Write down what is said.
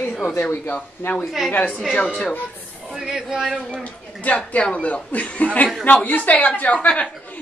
Oh, there we go. Now we got to see Joe too. Okay, well, I don't want to duck down a little. No, you stay up, Joe.